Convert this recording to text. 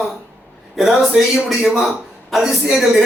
ஏதாவது செய்ய முடியுமா? அதிசயங்கள்.